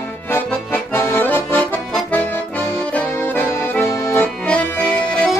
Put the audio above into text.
(no speech)